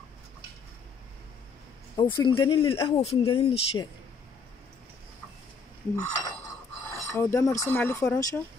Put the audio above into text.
أو فنجانين للقهوة وفنجانين للشاي. اهو ده مرسوم عليه فراشة.